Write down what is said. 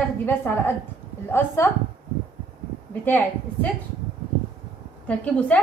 تاخدي بس على قد القصة بتاعه الصدر، تركيبه سهل.